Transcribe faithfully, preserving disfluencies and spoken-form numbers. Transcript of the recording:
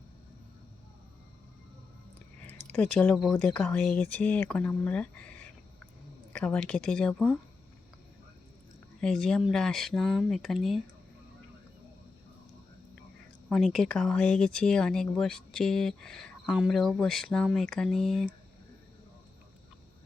তো চলো, বউ দেখা হয়ে গেছে, এখন আমরা খাবার খেতে যাব। এই যে আমরা আসলাম এখানে, অনেকের খাওয়া হয়ে গেছে, অনেক বসছে, আমরাও বসলাম এখানে।